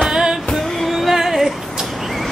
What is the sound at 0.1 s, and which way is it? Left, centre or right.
Music, centre.